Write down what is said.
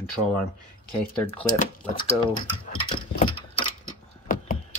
Control arm. Okay, third clip. Let's go.